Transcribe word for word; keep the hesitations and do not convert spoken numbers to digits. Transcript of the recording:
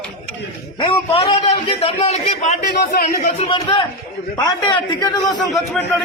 మేము పోరాటాలకి, ధర్నాలకి, పార్టీ కోసం అన్ని ఖర్చులు పెడితే, పార్టీ ఆ టికెట్ కోసం ఖర్చు పెట్టాడు.